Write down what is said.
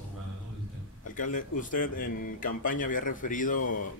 Formada, ¿no?, del tema. Alcalde, usted en campaña había referido